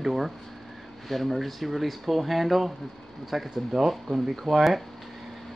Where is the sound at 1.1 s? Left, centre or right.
Centre.